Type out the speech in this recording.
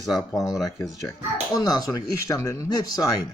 Puan olarak yazacaktım. Ondan sonraki işlemlerin hepsi aynı.